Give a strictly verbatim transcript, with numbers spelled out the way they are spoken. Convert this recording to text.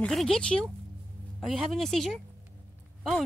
I'm gonna get you. Are you having a seizure? Oh.